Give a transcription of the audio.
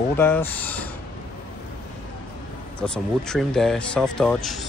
Holders. Got some wood trim there, soft touch.